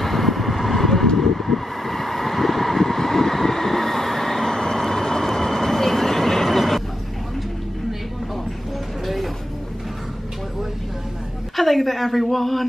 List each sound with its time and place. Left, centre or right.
0.0 s vehicle: centre
9.0 s vehicle: centre
11.5 s a sound: centre